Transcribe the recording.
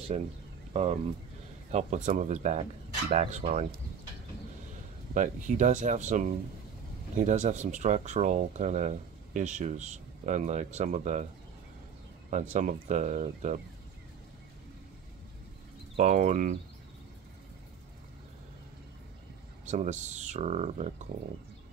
And help with some of his back swelling. But he does have some structural kind of issues on like some of the bone, some of the cervical.